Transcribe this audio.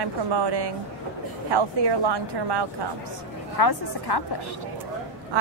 Promoting healthier long-term outcomes. How is this accomplished?